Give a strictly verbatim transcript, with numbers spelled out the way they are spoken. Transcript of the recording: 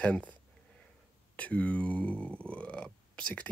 tenth to uh, sixteenth.